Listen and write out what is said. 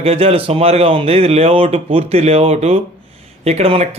గజాలు సుమారుగా ఉంది. ఇది లేఅవుట్, పూర్తి లేఅవుట్. ఇక్కడ మనకి.